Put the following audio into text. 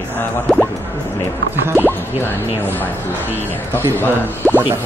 มากว่าทำได้ทุกเล็บสีของที่ร้าน Nail by Suzy เนี่ยก็คือว่าติด